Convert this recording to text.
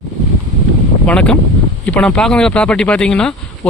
வணக்கம். இப்போ நான் பார்க்குற ப்ராப்பர்ட்டி பார்த்தீங்கன்னா ஒரு